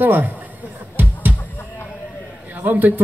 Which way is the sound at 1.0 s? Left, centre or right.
Right.